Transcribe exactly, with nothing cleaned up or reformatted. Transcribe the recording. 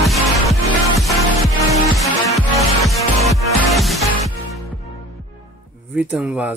Witam Was.